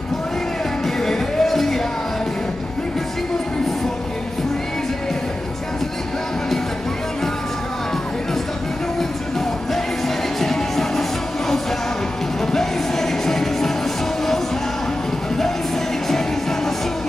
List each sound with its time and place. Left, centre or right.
0.8 s music: centre
10.0 s music: centre